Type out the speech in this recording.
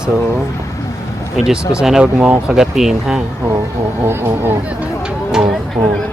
So, ay Diyos ko, sana wag mo akong kagatin, ha? Oo.